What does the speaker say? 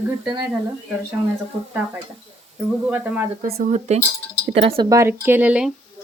घट्ट नाही झालं तर शेंगदाण्याचा कूट टाकायचा. तर बघू आता माझं कसं होतंय. हे तर असं बारीक केलेलं आहे.